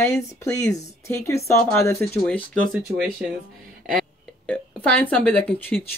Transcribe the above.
Guys, please take yourself out of that situation, those situations, and find somebody that can treat